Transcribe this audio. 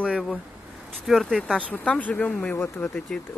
Его. Четвертый этаж. Вот там живем мы, вот эти.